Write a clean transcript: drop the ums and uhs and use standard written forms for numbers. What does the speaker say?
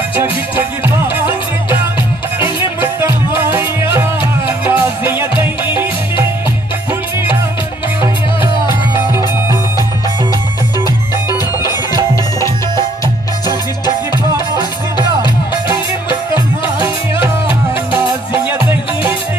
ठगी ठगी बाज दा इल्म तहाया नाज़िया दई ते भुलिया नाया। ठगी ठगी बाज दा इल्म तहाया नाज़िया दई।